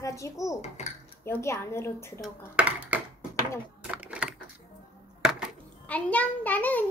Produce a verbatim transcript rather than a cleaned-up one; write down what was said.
가지고 여기 안으로 들어가. 안녕. 안녕, 나는.